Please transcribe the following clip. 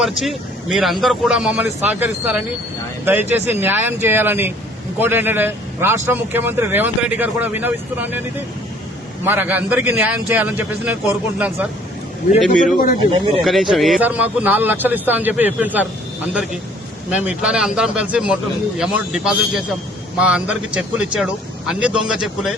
పరిచి మీరందరూ కూడా మమ్మల్ని సహకరిస్తారని, దయచేసి న్యాయం చేయాలని. ఇంకోటి ఏంటంటే రాష్ట్ర ముఖ్యమంత్రి రేవంత్ రెడ్డి గారు కూడా విన్నవిస్తున్నాను నేను, ఇది మరి అందరికీ న్యాయం చేయాలని చెప్పేసి నేను కోరుకుంటున్నాను సార్. అంటే మీరు ఒక్క నిమిషం సార్, మాకు 4 లక్షలు ఇస్తామని చెప్పి చెప్పింది సార్ అందరికి. మేము ఇట్లానే అందరం కలిసి అమౌంట్ డిపాజిట్ చేసాం. మా అందరికి చెక్కులు ఇచ్చాడు, అన్ని దొంగ చెక్కులే.